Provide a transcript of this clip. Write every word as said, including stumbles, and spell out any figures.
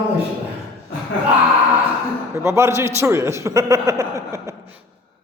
Myślę. Chyba bardziej czujesz.